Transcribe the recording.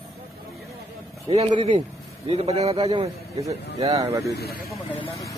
Ini yang tadi nih, di tempat yang rata aja, Mas. Geser. Ya, batu itu.